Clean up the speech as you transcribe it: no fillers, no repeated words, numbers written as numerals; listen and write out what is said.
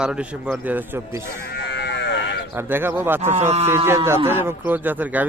12 December 2024। আর দেখাবো বাচ্চা সহ ফ্রিজিয়ান জাতের এবং ক্রোজ জাতের গাভী।